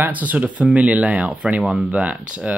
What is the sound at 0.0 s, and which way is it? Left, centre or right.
Speech, right.